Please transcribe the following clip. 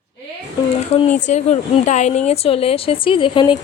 এখন নিচের ডাইনিংয়ে চলে এসেছি, যেখানে।